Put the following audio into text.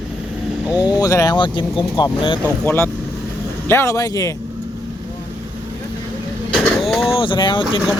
โอ้แสดงว่ากินกลมกล่อมเลยตกคนละ แล้วเราไปกี่ โอ้แสดงว่ากินกลม